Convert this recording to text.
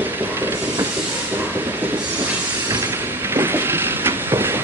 (no speech)